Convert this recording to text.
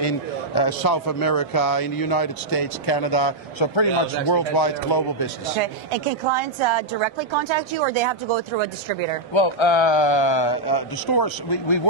In South America, in the United States, Canada, so pretty much worldwide global business. Okay, and can clients directly contact you, or they have to go through a distributor? Well, the stores, we